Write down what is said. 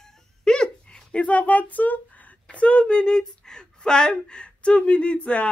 It's about 2 minutes, 5, 2 minutes.